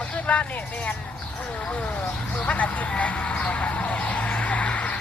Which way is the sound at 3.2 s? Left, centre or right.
Left.